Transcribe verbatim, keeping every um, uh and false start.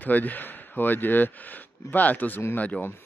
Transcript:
Hogy, hogy változunk nagyon.